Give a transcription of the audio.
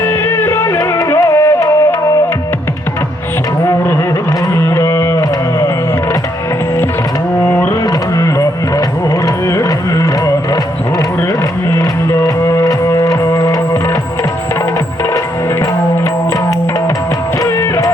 ಸೂರ್ಯಗುಂಡ ಸೂರ್ಯಗುಂಡ ಸೂರ್ಯಗುಂಡ ಸೂರ್ಯಗುಂಡ.